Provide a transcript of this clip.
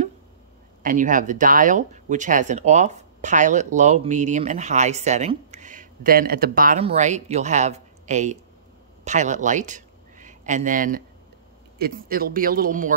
And you have the dial, which has an off, pilot, low, medium, and high setting. Then at the bottom right, you'll have a pilot light, and then it'll be a little more